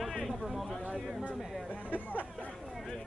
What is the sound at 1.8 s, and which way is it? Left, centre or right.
Speech, left.